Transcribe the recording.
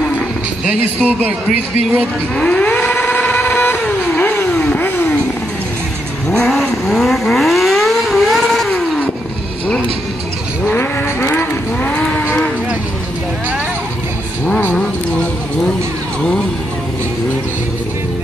Dennis Stulberg, please be ready.